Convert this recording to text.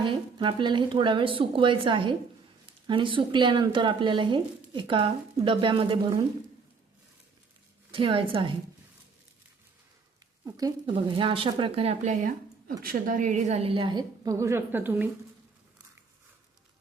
आहे. तर आपल्याला हे थोडा वेळ सुकवायचं आहे आणि सुकल्यानंतर आपल्याला हे एका डब्यामध्ये भरून ठेवायचं आहे. ओके, तर बघा, ह्या अशा प्रकारे आपल्या ह्या अक्षदा रेडी झालेल्या आहेत, बघू शकता तुम्ही.